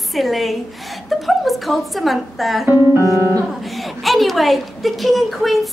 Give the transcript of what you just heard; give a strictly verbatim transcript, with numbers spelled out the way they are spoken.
Silly. The pond was called Samantha. Anyway, the king and queen.